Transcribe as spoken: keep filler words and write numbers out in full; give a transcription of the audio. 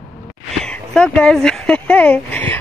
So guys.